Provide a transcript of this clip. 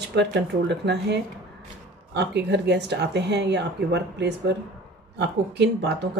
पर कंट्रोल रखना है। आपके घर गेस्ट आते हैं या आपके वर्क प्लेस पर आपको किन बातों का।